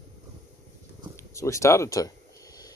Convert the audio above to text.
So we started to.